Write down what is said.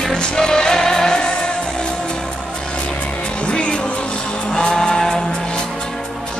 Your chest real hard.